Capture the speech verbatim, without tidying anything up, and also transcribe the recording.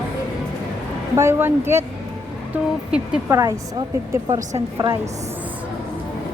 Buy one get two fifty price. Oh, fifty percent price.